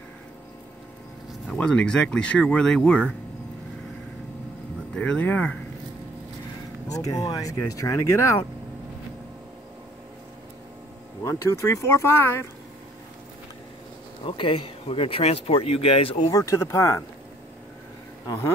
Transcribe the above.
I wasn't exactly sure where they were, but there they are. This guy's trying to get out. 1, 2, 3, 4, 5. Okay, we're going to transport you guys over to the pond.